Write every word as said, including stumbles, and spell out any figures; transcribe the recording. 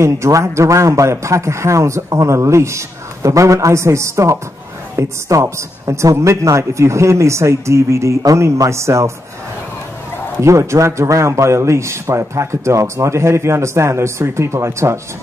Being dragged around by a pack of hounds on a leash. The moment I say stop, it stops. Until midnight, if you hear me say D V D, only myself, you are dragged around by a leash by a pack of dogs. Nod your head if you understand those three people I touched.